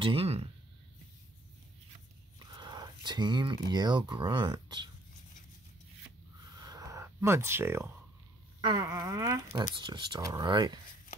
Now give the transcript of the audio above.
Dean. Team Yell Grunt. Mudshell. That's just alright.